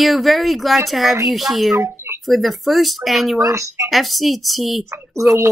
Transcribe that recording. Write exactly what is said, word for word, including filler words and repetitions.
We are very glad to have you here for the first annual F C T Reward.